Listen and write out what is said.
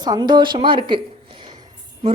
சந்தோஷமாக இருக்குது.